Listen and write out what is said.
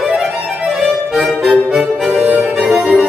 (no speech)